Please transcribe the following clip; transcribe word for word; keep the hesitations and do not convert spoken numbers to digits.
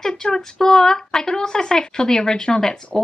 To explore. I could also say for the original, that's